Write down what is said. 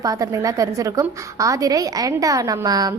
பார்த்துருந்தீங்கன்னா தெரிஞ்சிருக்கும். ஆதிரை அண்ட் நம்ம